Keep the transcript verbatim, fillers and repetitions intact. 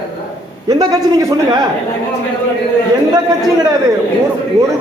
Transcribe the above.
எந்த கட்சி நீங்க சொல்லுங்க. எந்த கட்சியும் கிடையாது. ஒரு ஒரு.